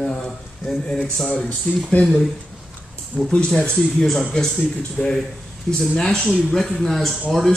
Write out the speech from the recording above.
And exciting. Steve Pendley, we're pleased to have Steve here as our guest speaker today. He's a nationally recognized artist.